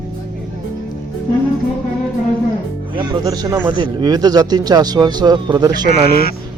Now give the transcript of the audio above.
या प्रदर्शनामधील विविध जातींच्या अस्वांचं प्रदर्शन आणि.